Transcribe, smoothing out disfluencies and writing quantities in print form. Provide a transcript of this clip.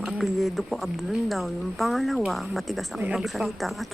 Apelyido ko Abnon daw. Yung pangalawa, matigas ako magsalita at